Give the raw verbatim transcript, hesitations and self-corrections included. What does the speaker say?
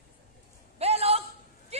Belok.